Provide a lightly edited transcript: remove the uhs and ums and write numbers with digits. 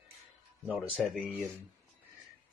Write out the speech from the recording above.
Not as heavy and.